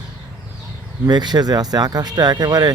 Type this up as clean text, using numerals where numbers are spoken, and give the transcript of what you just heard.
মেঘ সেজে আছে, আকাশটা একেবারে।